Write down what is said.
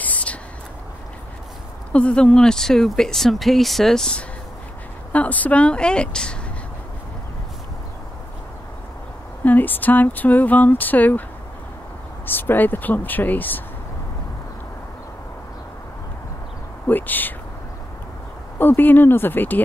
Other than one or two bits and pieces, that's about it. And it's time to move on to spray the plum trees, which will be in another video.